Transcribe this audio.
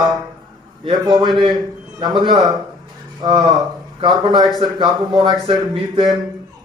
ఏ form అయినా నెమ్మదిగా carbon dioxide, carbon monoxide, methane.